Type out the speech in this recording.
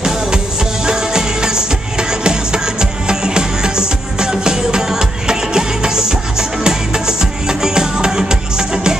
My name is Stain, I guess my daddy had a sense of humor. He gave me such a name, 'cause Stain they all mixed together.